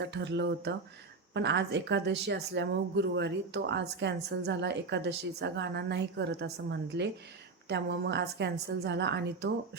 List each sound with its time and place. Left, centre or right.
0.0 s a woman's voice: right